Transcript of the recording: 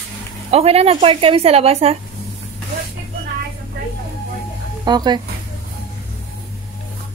Okay lang, nag-park kami sa labas, ha? Okay.